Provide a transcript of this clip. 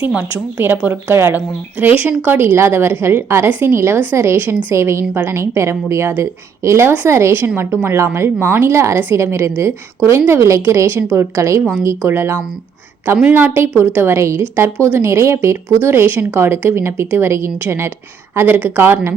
மற்றும் பிற பொருட்கள் அடங்கும். ரேஷன் கார்டு இல்லாதவர்கள் அரசின் இலவச ரேஷன் சேவையின் பலனை பெற முடியாது. இலவச ரேஷன் மட்டுமல்லாமல் மாநில அரசிடமிருந்து குறைந்த விலைக்கு ரேஷன் பொருட்களை வாங்கிக் கொள்ளலாம். தமிழ்நாட்டை பொறுத்தவரையில் தற்போது நிறைய பேர் புது ரேஷன் கார்டுக்கு விண்ணப்பித்து வருகின்றனர். அதற்கு காரணம்.